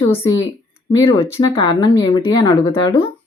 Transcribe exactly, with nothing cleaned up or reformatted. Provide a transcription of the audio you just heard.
చూసి మీరు వచ్చిన కారణం ఏమిటి అని అడుగుతాడు.